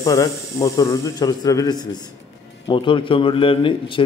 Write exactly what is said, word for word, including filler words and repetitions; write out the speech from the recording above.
Yaparak motorunuzu çalıştırabilirsiniz. Motor kömürlerini içeri